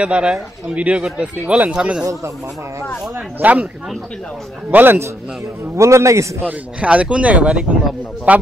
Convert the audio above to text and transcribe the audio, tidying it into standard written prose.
দাঁড়ায় আমি ভিডিও করতেছি, বলেন সামনে যান। সামনে বলেন, বলবেন না কিছু? আচ্ছা, কোন জায়গায় বাড়ি? কোন?